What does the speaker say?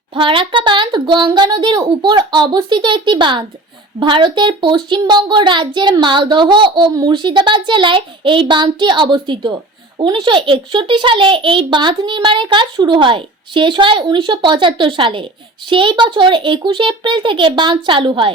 ফারাক্কা বাঁধ গঙ্গা নদীর উপর অবস্থিত একটি বাঁধ। ভারতের পশ্চিমবঙ্গ রাজ্যের মালদহ ও মুর্শিদাবাদ জেলায় এই বাঁধটি অবস্থিত। 1961 সালে এই বাঁধ নির্মাণের কাজ শুরু হয়, শেষ হয় 1975 সালে। সেই বছর 21শে এপ্রিল থেকে বাঁধ চালু হয়।